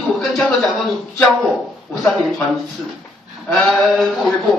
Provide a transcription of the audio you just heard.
我跟教授讲说，你教我，我3年传一次，不为过。